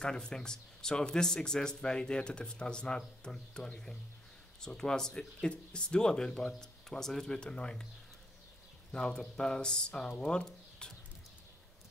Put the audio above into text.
Kind of things. So if this exists, validate it. If it does not, don't do anything. So it's doable, but it was a little bit annoying. Now the password.